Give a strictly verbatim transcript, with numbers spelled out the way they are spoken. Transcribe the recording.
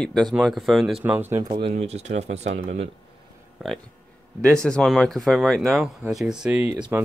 This microphone is mounted in properly. Let me just turn off my sound a moment. Right. This is my microphone right now. As you can see, it's mounted.